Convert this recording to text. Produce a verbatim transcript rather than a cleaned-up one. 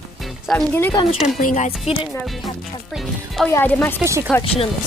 So I'm gonna go on the trampoline, guys. If you didn't know, we have a trampoline. Oh yeah, I did my squishy collection on this.